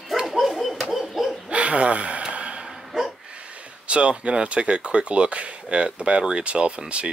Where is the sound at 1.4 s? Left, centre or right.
Right.